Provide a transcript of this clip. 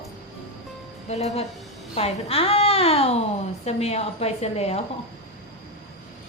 ก็เลยพัดไปเพิ่นอ้าวสแมวเอาไปซะแล้ว